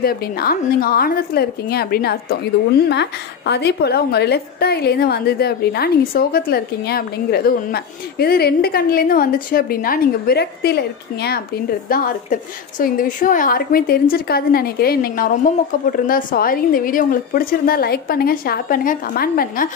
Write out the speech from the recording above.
அப்படின்னா நீங்கள் ஆனந்தத்தில் இருக்கீங்க அப்படின்னு அர்த்தம். இது உண்மை. அதே போல் உங்கள் லெஃப்ட் ஐலேருந்து வந்தது அப்படின்னா நீங்கள் சோகத்தில் இருக்கீங்க அப்படிங்கிறது உண்மை. இது ரெண்டு கண்ணுலேருந்து வந்துச்சு அப்படின்னா நீங்கள் விரக்தியில் இருக்கீங்க அப்படின்றது தான் அர்த்தம். ஸோ இந்த விஷயம் யாருக்குமே தெரிஞ்சிருக்காதுன்னு நினைக்கிறேன். இன்றைக்கி நான் ரொம்ப மொக்க போட்டிருந்தா சாரி. இந்த வீடியோ உங்களுக்கு பிடிச்சிருந்தா லைக் பண்ணுங்கள், ஷேர் பண்ணுங்கள், கமெண்ட் பண்ணுங்கள்.